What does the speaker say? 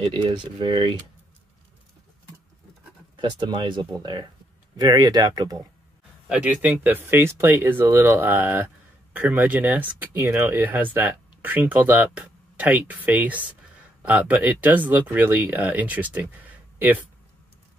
It is very customizable there. Very adaptable. I do think the faceplate is a little curmudgeon-esque. You know, it has that crinkled up, tight face, but it does look really interesting. If